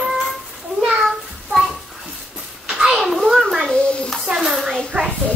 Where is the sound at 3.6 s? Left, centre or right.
Centre.